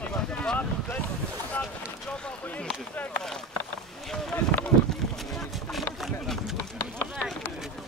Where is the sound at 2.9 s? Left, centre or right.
Left.